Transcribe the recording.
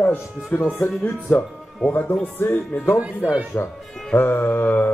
Puisque dans 5 minutes, on va danser, mais dans le village.